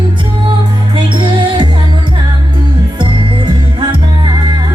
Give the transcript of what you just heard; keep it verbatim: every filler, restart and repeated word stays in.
ชูให้เกื้อหนุนนำส่งบุญพาลา